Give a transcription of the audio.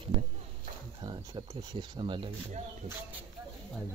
हाँ, सबके सिस्टम अलग अलग। ठीक।